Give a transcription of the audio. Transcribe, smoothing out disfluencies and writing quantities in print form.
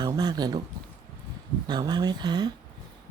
าวมากเลยลูก หนาวมากไหมคะ?